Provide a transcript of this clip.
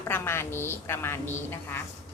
ประมาณนี้ประมาณนี้นะคะ